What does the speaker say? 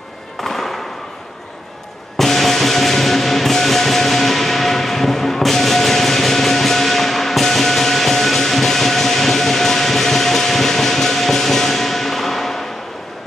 (no speech)